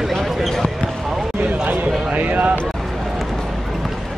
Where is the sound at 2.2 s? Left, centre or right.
Right.